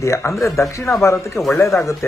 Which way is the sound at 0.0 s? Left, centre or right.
Left.